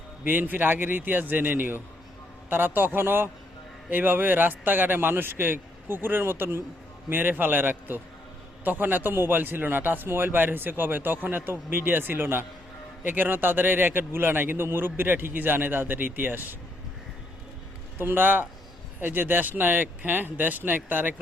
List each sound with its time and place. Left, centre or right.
0.3 s a man's voice: right
17.9 s a man's voice: right